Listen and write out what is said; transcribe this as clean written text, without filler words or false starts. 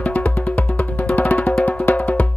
(no speech)